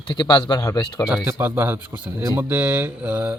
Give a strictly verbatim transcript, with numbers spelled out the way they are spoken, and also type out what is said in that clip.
থেকে পাঁচবার হারভেস্ট করা হয়েছে। চার থেকে পাঁচবার হারভেস্ট করছেন। এর মধ্যে আহ,